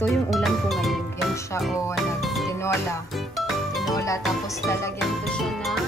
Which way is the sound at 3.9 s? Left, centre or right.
Centre.